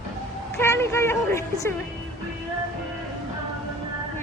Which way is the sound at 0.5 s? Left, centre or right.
Centre.